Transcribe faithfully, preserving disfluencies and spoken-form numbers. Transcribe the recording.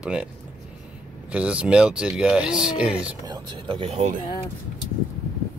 Open it. Because it's melted, guys. It is melted. Okay, hold it.